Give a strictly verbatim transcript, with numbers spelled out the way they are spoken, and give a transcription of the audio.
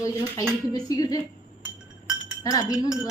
ওই জন্য খাইয়ে বেশি করে। তারা বিনুন।